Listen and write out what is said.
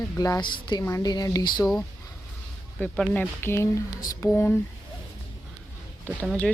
ગ્લાસથી માંડીને ડીશો, paper napkin, spoon. તો તમે જોઈ.